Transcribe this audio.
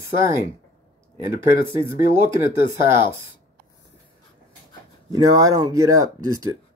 Same. Independence needs to be looking at this house. You know, I don't get up just at